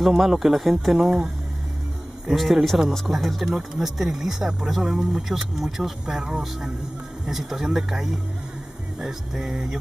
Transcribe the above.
Lo malo que la gente no esteriliza las mascotas. La gente no esteriliza, por eso vemos muchos, muchos perros en situación de calle. Yo